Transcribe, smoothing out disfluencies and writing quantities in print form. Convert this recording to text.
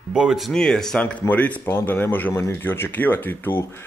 Bovec nije Sankt Moritz, pa onda ne možemo niti očekivati tu